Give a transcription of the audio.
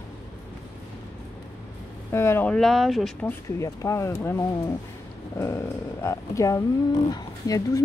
Alors là, je pense qu'il n'y a pas vraiment... Il y a 12